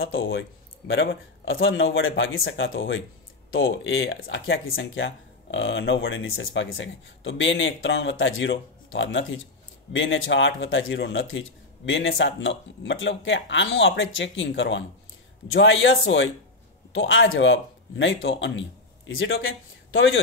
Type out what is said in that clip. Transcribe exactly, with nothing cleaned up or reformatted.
થતો હોય, બરાબર, અથવા નવ વડે ભાગી શકાતો હોય તો એ આખી આખી સંખ્યા નવ વડે નિશેષ ભાગી શકાય. તો બે ને એક ત્રણ વત્તા જીરો, તો આ નથી જ. બે ને છ આઠ વત્તા જીરો નથી જ. બે ને સાત નવ, મતલબ કે આનું આપણે ચેકિંગ કરવાનું. જો આ યસ હોય તો આ જવાબ, નહીં તો અન્ય. Is it okay? તો હવે જો.